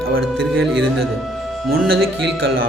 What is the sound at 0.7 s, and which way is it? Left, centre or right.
Speech, right.